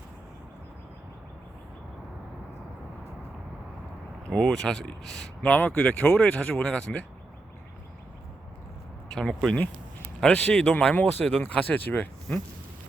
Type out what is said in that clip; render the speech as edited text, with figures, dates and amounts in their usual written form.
오, 너 아마 그 내가 겨울에 자주 보내 같은데? 잘 먹고 있니? 아저씨, 넌 많이 먹었어요. 넌 가세요, 집에. 응?